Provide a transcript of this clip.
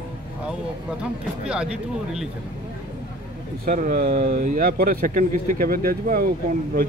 ଆଉ ପ୍ରଥମ କିସ୍ତି ଆଜିଠୁ ରିଲିଜ୍ ହେଲା। ସାର୍, ୟା ପରେ ସେକେଣ୍ଡ କିସ୍ତି କେବେ ଦିଆଯିବ ଆଉ କ'ଣ ରହିଛି?